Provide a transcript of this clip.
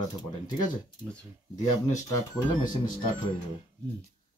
পারেন, ঠিক আছে? দিয়ে আপনি স্টার্ট করলে মেশিন স্টার্ট হয়ে যাবে।